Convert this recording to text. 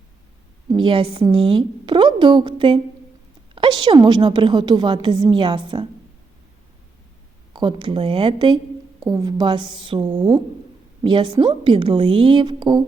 М'ясні продукти. А що можна приготувати з м'яса? Котлети, ковбасу, м'ясну підливку.